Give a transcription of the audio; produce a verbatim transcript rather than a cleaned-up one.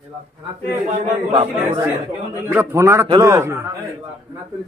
পুরো ফোনাটা। হ্যালো।